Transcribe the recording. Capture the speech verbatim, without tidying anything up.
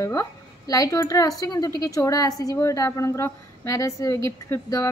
ରହିବ। ଲାଇଟ୍ ୱେଟ୍ରେ ଆସୁଛି, କିନ୍ତୁ ଟିକେ ଚଉଡ଼ା ଆସିଯିବ। ଏଇଟା ଆପଣଙ୍କର ମ୍ୟାରେଜ୍ ଗିଫ୍ଟ ଫିଫ୍ଟ ଦେବା।